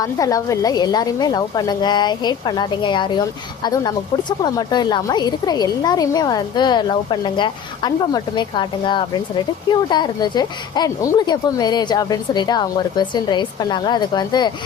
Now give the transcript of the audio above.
அந்த லவ் இல்லை, எல்லாரையுமே லவ் பண்ணுங்க, ஹேட் பண்ணாதீங்க யாரையும். அதுவும் நமக்கு பிடிச்சவங்கள மட்டும் இல்லாமல் இருக்கிற எல்லாரையுமே வந்து லவ் பண்ணுங்க, அன்பை மட்டுமே காட்டுங்க அப்படின்னு சொல்லிட்டு க்யூட்டாக இருந்துச்சு. அண்ட் உங்களுக்கு எப்போ மேரேஜ் அப்படின்னு சொல்லிட்டு அவங்க ஒரு கொஸ்டின் ரைஸ் பண்ணாங்க. அதுக்கு வந்து